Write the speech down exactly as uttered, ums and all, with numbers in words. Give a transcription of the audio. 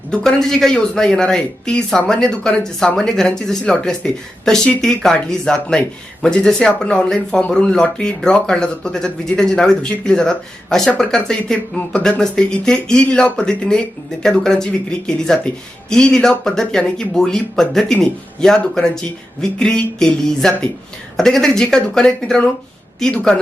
दुकानांची जी काही योजना येणार आहे ती सामान्य दुकानांची, सामान्य घरांची जशी लॉटरी असते तशी ती काढली जात नाही. म्हणजे जसे आपण ऑनलाईन फॉर्म भरून लॉटरी ड्रॉ काढला जातो, त्याच्यात विजेत्यांची नावे घोषित केली जातात, अशा प्रकारचं इथे पद्धत नसते. इथे ई लिलाव पद्धतीने त्या दुकानांची विक्री केली जाते. ई लिलाव पद्धत याने की बोली पद्धतीने या दुकानांची विक्री केली जाते. आता एकंदरीत जे काय दुकान आहेत मित्रांनो, ती दुकानं.